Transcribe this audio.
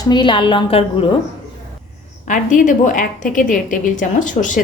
কাশ্মীরি লাল লঙ্কার গুঁড়ো, আর দিয়ে দেবো 1 থেকে 1.5 টেবিল চামচ সর্ষের।